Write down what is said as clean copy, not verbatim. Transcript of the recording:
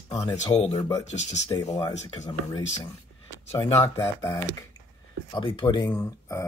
On its holder, but just to stabilize it because I'm erasing. So I knocked that back. I'll be putting